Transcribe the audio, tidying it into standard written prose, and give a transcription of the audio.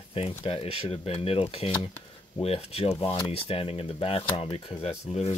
Think that it should have been Nidoking with Giovanni standing in the background, because that's literally